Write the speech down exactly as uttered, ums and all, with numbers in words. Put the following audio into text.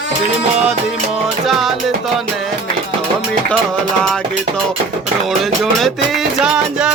ધીમો ધીમો ચાલતો ને મીઠો મીઠો લાગતો, ઋણ ઝુણતી ઝાંઝ.